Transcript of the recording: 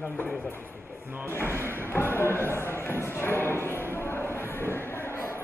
Finalizuje zapis tutaj. No.